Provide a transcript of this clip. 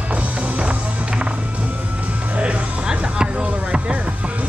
That's an eye roller right there.